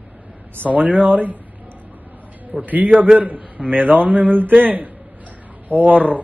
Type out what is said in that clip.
समझ में आ रही? तो ठीक है, फिर मैदान में मिलते हैं। और।